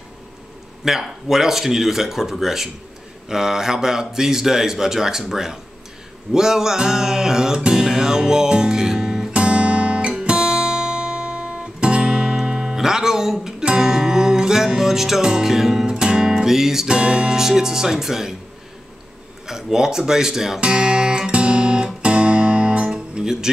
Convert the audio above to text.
Now, what else can you do with that chord progression? How about These Days by Jackson Browne? Well, I've been out walking, and I don't do that much talking these days. You see, it's the same thing. Walk the bass down. You get G.